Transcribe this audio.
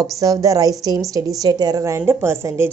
Observe the rise time, steady state error and percentage.